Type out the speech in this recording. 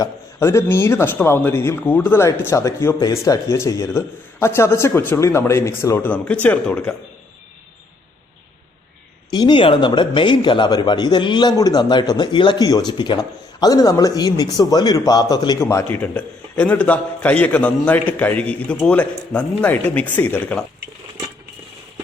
അതിന്റെ നീര് നഷ്ടമാവുന്ന രീതിയിൽ കൂടുതലായിട്ട് ചതക്കുകയോ പേസ്റ്റാക്കുകയോ ചെയ്യരുത്. ആ ചതച്ച കൊച്ചുള്ളി നമ്മുടെ ഈ മിക്സിലോട്ട് നമുക്ക് ചേർത്ത് കൊടുക്കാം. ഇനിയാണ് നമ്മുടെ മെയിൻ കലാപരിപാടി. ഇതെല്ലാം കൂടി നന്നായിട്ടൊന്ന് ഇളക്കി യോജിപ്പിക്കണം. അതിന് നമ്മൾ ഈ മിക്സ് വലിയൊരു പാത്രത്തിലേക്ക് മാറ്റിയിട്ടുണ്ട്. എന്നിട്ട് ഇതാ കൈയൊക്കെ നന്നായിട്ട് കഴുകി ഇതുപോലെ നന്നായിട്ട് മിക്സ് ചെയ്തെടുക്കണം.